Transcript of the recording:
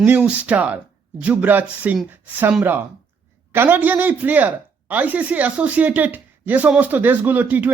New star Yuvraj Singh Samra. Canadian এই player ICC associated যে সমস্ত দেশগুলো টি-